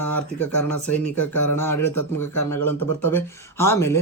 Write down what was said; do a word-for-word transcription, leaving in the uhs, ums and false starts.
ಆರ್ಥಿಕ ಕಾರಣ, ಸೈನಿಕ ಕಾರಣ, ಆಡಳಿತಾತ್ಮಕ ಕಾರಣಗಳಂತ ಬರ್ತವೆ. ಆಮೇಲೆ.